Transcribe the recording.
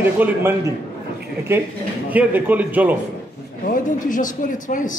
They call it mandi. Okay? Here they call it jollof. Why don't you just call it rice?